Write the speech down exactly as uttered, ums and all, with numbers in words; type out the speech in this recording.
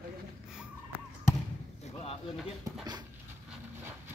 Để có ương tiếp.